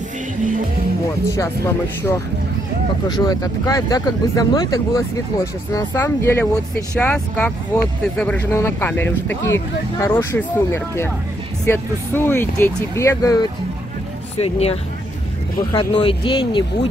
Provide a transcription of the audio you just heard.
Вот, сейчас вам еще покажу этот кайф. Да, как бы за мной так было светло сейчас. Но на самом деле вот сейчас, как вот изображено на камере, уже такие хорошие сумерки. Все тусуют, дети бегают. Сегодня выходной день, не будет.